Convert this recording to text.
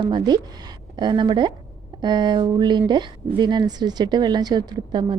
മതി. നമ്മുടെ ഉള്ളിന്റെ ഇതിനനുസരിച്ചിട്ട് വെള്ളം ചേർത്ത് കൊടുത്താൽ മതി.